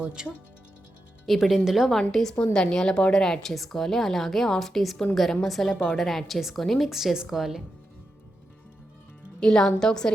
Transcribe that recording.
ఇప్పుడు ఇందులో 1 tea spoon ధనియాల పౌడర్ యాడ్ చేసుకోవాలి. అలాగే half tea spoon garam masala powder add చేసుకొని మిక్స్ చేసుకోవాలి. ఇలా అంతా ఒకసారి.